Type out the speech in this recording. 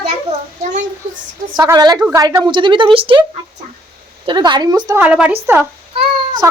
দেখো কেমন। সকালবেলা একটু গাড়িটা মুছে দিবি তো মিষ্টি? আচ্ছা। তুই একটু গাড়ি মুছতে ভালো পারিস তো?